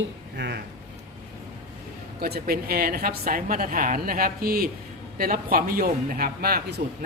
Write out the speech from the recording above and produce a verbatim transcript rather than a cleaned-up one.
อ่า ก็จะเป็นแอร์นะครับไซส์มาตรฐานนะครับที่ได้รับความนิยมนะครับมากที่สุด